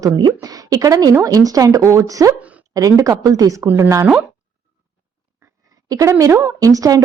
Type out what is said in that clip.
ఇక్కడ నేను instant oats 2 కప్పులు తీసుకుంటున్నాను. ఇక్కడ మీరు ఇన్స్టంట్